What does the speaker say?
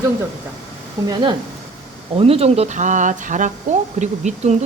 안정적이죠. 보면은 어느 정도 다 자랐고, 그리고 밑둥도.